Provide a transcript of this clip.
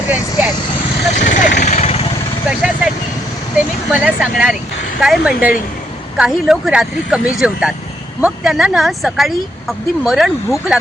रस्त्यात कशासाठी कशासाठी ते मी तुम्हाला सांगणार आहे. काय मंडळी, काही लोक रात्री कमी जेवतात, मग त्यांना ना सकाळी अगदी मरण भूक लागते.